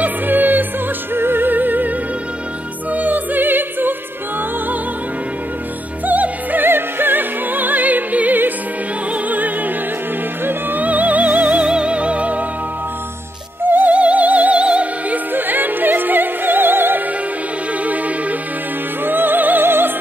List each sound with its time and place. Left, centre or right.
0.0 s music: right
1.1 s music: right
2.9 s opera: right
6.0 s music: right
6.6 s music: right
10.8 s music: right
11.6 s music: right
13.7 s music: right
13.9 s music: right
15.3 s music: right
19.0 s music: right